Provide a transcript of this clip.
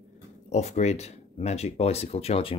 Off-grid magic bicycle charging.